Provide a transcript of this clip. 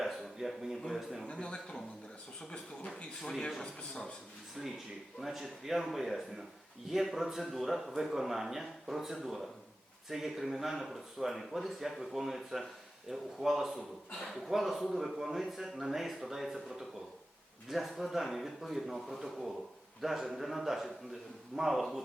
Як мені пояснив Не на електронну адресу, особисто в руки, і сьогодні я Слідчий. розписався. Слідчий. Значить, я вам пояснюю. Є процедура виконання, процедура. Це є кримінально-процесуальний кодекс, як виконується ухвала суду. Ухвала суду виконується, на неї складається протокол. Для складання відповідного протоколу, навіть для надачі мала бути.